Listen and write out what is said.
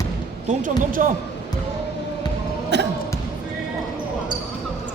동점, 동점.